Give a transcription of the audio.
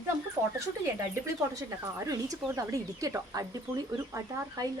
നമുക്ക് ഫോട്ടോഷൂട്ട് ചെയ്യണ്ട, അടിപൊളി ഫോട്ടോഷൂട്ട്. അപ്പോൾ ആരും എണീച്ച് പോകുന്നത് അവിടെ ഇരിക്കട്ടോ. അടിപൊളി ഒരു അഡാർ ഹൈ.